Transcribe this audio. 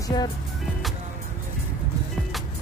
Share.